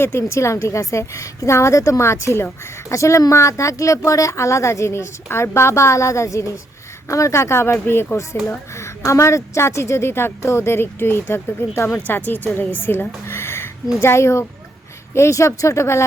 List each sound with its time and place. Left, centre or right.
0.0 s a woman's voice: left
11.9 s a woman's voice: left
13.2 s a sound: left
14.0 s a woman's voice: left